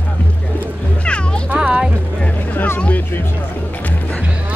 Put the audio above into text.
Hi. Have some weird dreams tonight.